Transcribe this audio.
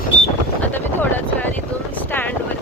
आता मी थोड्याच वेळात इथून स्टँडवर.